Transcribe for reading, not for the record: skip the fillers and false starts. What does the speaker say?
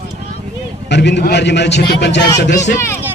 अरविंद कुमार जी हमारे क्षेत्र पंचायत सदस्य।